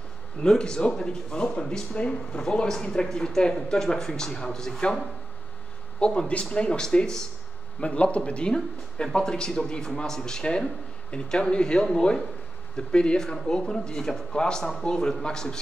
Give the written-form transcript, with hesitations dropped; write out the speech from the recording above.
Leuk is ook dat ik vanop mijn display vervolgens interactiviteit, een touchback functie houd. Dus ik kan op mijn display nog steeds mijn laptop bedienen en Patrick ziet ook die informatie verschijnen. En ik kan nu heel mooi de PDF gaan openen die ik had klaarstaan over het Maxhub.